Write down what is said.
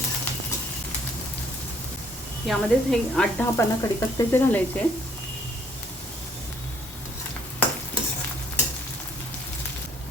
यामध्येच हे 8-10 पानं कढीपत्त्याचे घालायचे.